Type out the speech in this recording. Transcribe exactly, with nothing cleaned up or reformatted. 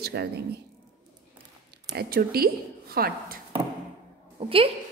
कर देंगे, H O T hot, okay.